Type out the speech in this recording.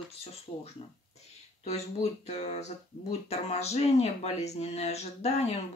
Все сложно. То есть будет торможение, болезненное ожидание, он